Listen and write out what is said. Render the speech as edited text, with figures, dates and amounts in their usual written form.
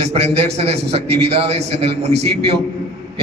Desprenderse de sus actividades en el municipio.